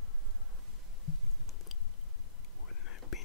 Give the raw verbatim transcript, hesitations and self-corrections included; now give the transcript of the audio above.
Wouldn't it be